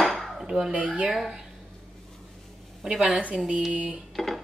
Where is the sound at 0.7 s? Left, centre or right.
Right.